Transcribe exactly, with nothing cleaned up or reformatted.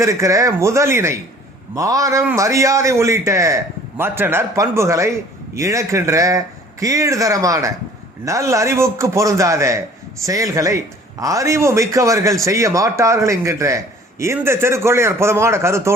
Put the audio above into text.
இருக்கிற முதலினை மானம், மரியாதை உள்ளிட்ட மற்ற நற்பண்புகளை இழக்கின்ற கீழ்தரமான நல் அறிவுக்கு பொருந்தாத செயல்களை அறிவு மிக்கவர்கள் செய்ய மாட்டார்கள் என்கின்ற இந்த திருக்குறளின் அற்புதமான கருத்தோடு.